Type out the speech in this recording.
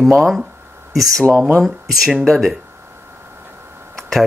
İman İslamın içindədir.